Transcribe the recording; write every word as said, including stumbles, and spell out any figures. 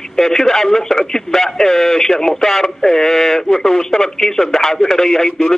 Sida aada la socotidba, Sheekh Mukhtaar wuxuu sanadkii saddexaad u xiran yahay dowladda.